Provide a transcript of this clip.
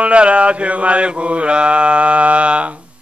Lala fi malikura.